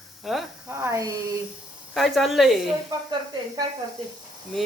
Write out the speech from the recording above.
हा? काय? काय चाललंय? स्वयंपाक करते, काय करते? मी.